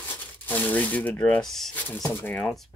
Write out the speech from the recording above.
and redo the dress in something else.